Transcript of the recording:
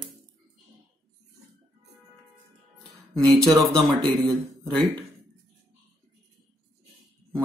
Nature of the material, right?